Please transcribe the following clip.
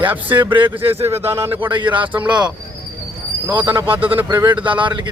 FC break చేసే విధానాన్ని కూడా ఈ రాష్ట్రంలో నూతన పద్ధతిని ప్రైవేటు దళారులకి.